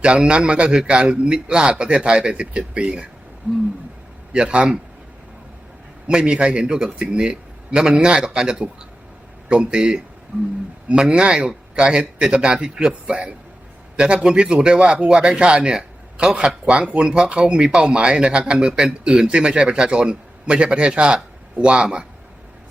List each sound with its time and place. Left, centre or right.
0.0 s a man's voice: right
4.3 s a man's voice: right
6.1 s a man's voice: centre